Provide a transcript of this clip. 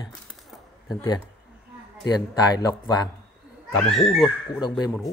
Thần tiền, tiền tài lộc vàng, cả một hũ luôn, cụ đồng bê một hũ.